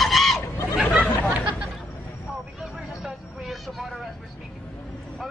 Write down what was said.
Oh, because we're just trying to create some order as we're speaking.